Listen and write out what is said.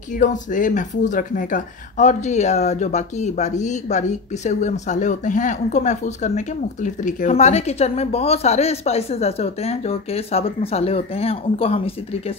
कीड़ों से महफूज रखने का। और जी जो बाकी बारीक बारीक पिसे हुए मसाले होते हैं उनको महफूज करने के मुख्तलिफ तरीके होते हैं। हमारे किचन में बहुत सारे स्पाइसेस ऐसे होते हैं जो कि साबुत मसाले होते हैं, उनको हम इसी तरीके।